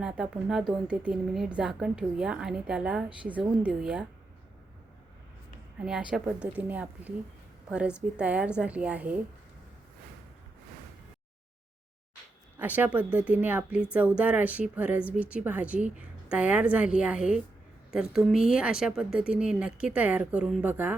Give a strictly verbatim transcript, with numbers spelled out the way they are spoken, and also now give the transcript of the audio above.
आता पुन्हा दोन ते तीन मिनिट झाकण ठेवूया आणि त्याला शिजवून देऊया. आणि अशा पद्धतीने आपली फरसबी तयार झाली आहे. अशा पद्धतीने आपली चवदार अशी फरसबीची भाजी तयार झाली आहे. तर तुम्हीही अशा पद्धतीने नक्की तयार करून बघा.